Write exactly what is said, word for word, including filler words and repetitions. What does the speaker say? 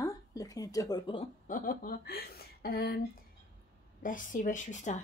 Looking adorable. um, let's see, where should we start?